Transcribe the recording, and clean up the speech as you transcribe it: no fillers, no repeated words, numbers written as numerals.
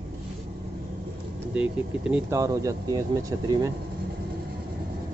देखिए कितनी तार हो जाती है इसमें छतरी में।